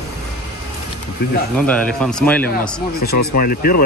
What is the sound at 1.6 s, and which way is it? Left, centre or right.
Speech, centre.